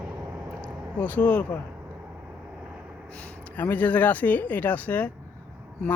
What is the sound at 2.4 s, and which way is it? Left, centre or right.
Vehicle, centre.